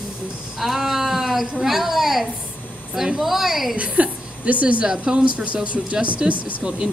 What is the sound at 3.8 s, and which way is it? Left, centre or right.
A woman's voice, right.